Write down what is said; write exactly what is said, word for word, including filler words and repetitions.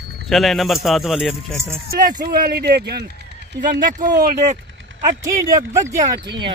चलें, नंबर सात वाली अभी चेक करें। ले सुवाली देख, इधर नकोल देख, अखी देख, बग्गियां अखी।